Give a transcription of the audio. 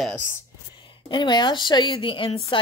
This. Anyway, I'll show you the inside.